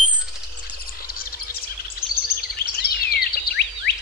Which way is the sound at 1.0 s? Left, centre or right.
Left.